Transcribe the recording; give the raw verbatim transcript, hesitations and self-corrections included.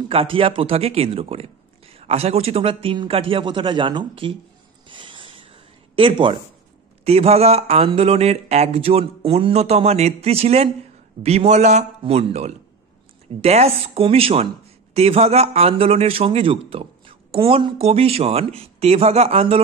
কাঠিয়া প্রথাকে কেন্দ্র করে। আশা করছি তোমরা তিন কাঠিয়া প্রথাটা জানো কি। এরপর তেভাগা আন্দোলনের একজন অন্যতমা নেত্রী ছিলেন বিমলা মণ্ডল। ড্যাশ কমিশন তেভাগা আন্দোলনের সঙ্গে যুক্ত। কোন কমিশন তেভাগা আন্দোলন?